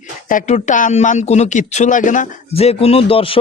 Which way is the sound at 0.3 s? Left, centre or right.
Left.